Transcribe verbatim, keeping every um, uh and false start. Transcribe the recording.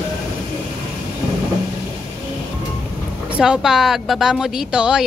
So, pagbaba mo dito,